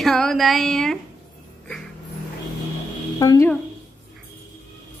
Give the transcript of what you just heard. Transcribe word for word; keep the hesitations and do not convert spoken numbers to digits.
હೌದಾ? સમજો.